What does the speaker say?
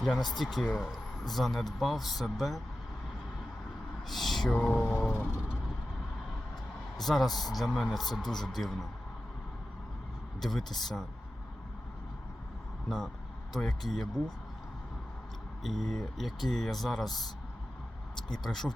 Я настільки занедбав себе, що зараз для мене це дуже дивно дивитися на то, який я був, і який я зараз, і пройшов.